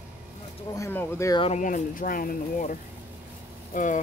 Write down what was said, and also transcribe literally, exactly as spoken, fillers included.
I'm gonna throw him over there. I don't want him to drown in the water. Uh,